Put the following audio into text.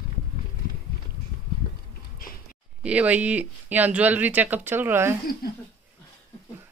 ये भाई यहाँ ज्वेलरी चेकअप चल रहा है।